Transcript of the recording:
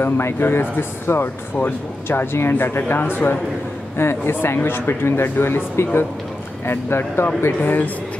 Micro USB slot for charging and data transfer is sandwiched between the dual speaker. At the top it has